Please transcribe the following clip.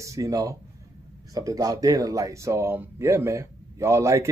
You know, something out there in the light. So yeah, man, y'all like it.